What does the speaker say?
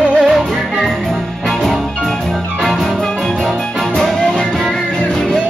All we need. All we need is love.